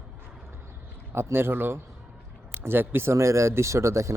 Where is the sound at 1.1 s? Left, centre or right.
Right.